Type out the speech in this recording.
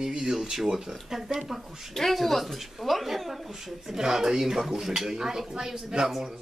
Не видел чего-то. Тогда покушай. Ну вот. Дай покушаю. Да, дай им покушать, дай им покушать. Алик, твою забирать? Да, можно.